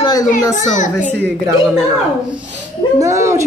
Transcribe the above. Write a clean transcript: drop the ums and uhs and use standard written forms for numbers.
A iluminação, ver se grava melhor. Não,